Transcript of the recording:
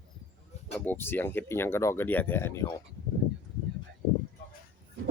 ระบบเสียงเฮ็ดอิหยังกระดอกกระเดียแท้อันนี้เอา